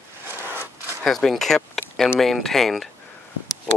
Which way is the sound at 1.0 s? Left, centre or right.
Centre.